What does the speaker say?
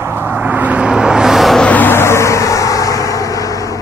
(no speech)